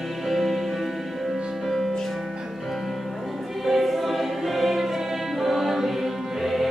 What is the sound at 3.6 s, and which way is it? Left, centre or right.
Choir, centre.